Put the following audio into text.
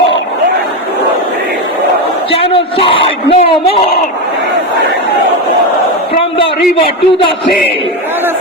Genocide no more! From the river to the sea!